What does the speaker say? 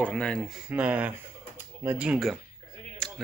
На Динго.